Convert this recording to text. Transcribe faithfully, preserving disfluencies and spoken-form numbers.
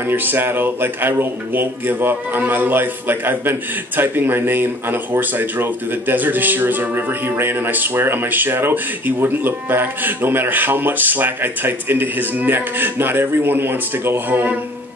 On your saddle, like I wrote won't give up on my life, like I've been typing my name on a horse I drove through the desert as sure as a river he ran, and I swear on my shadow he wouldn't look back, no matter how much slack I typed into his neck. Not everyone wants to go home.